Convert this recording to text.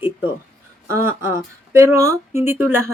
Ito. Oo. Pero hindi to lahat.